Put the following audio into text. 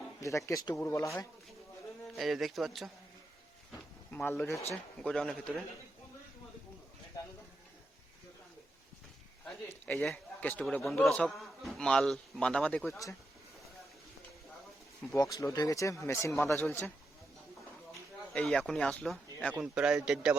যেটা কেষ্টপুর বলা হয়। এই যে দেখতে পাচ্ছ মাল লোড হচ্ছে গোডাউনের ভিতরে। এই যে কেষ্টপুরের বন্ধুরা সব মাল বাঁধাবাঁধি করছে, বক্স লোড হয়ে গেছে, মেশিন বাঁধা চলছে। এই এখনই আসলো, এখন প্রায় 1:30।